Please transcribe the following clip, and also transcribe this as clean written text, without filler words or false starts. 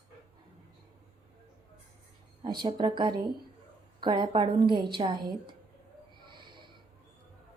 अशा प्रकारे कळ्या पाडून घ्यायच्या आहेत.